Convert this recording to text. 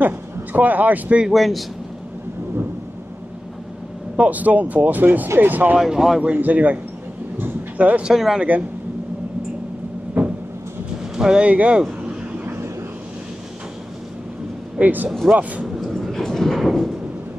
It's quite high speed winds. Not storm force, but it's high winds anyway. So let's turn around again. Well, there you go. It's rough.